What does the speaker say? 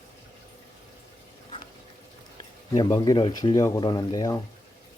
이제 먹이를 주려고 그러는데요.